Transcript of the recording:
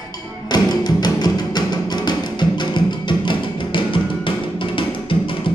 (no speech)